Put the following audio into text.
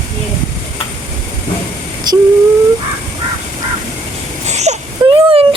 Ching! അയ്യോ.